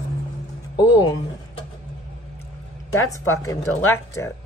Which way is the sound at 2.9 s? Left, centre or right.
Centre.